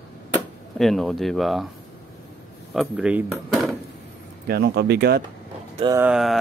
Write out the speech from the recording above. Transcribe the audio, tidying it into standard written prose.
Ayan o, diba? Upgrade. Ganong kabigat.